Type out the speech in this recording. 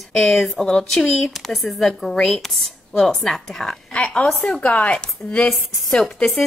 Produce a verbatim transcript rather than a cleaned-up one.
is a little chewy, this is a great little snack to have. I also got this soap. This is